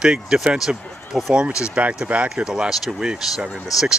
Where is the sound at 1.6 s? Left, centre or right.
Right.